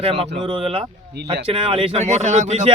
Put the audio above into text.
మాకు 100 రోజుల తక్షణమే వాళ్ళు వేసిన మోటార్లు తీసి.